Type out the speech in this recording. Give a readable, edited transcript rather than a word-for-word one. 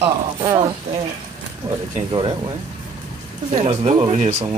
Oh, fuck that. Well, they can't go that way. They must live over here somewhere.